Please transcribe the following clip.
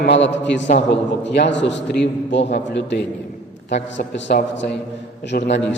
Мала такий заголовок «Я зустрів Бога в людині». Так записав цей журналіст.